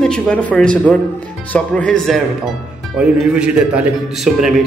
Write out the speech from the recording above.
Tiveram fornecedor só por reserva, tá? Olha o nível de detalhe aqui do sombreamento.